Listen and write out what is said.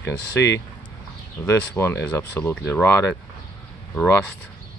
You can see this one is absolutely rotted, rust.